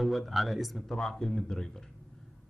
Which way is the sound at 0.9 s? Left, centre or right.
Centre.